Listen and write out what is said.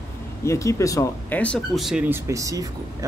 E aqui, pessoal, essa pulseira em específico,